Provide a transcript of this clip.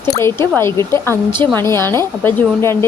Date വൈകിട്ട് 5 മണിയാണ്. അപ്പോൾ ജൂൺ 2.